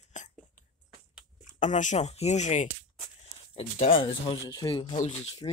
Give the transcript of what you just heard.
I'm not sure. Usually it does. Hoses free.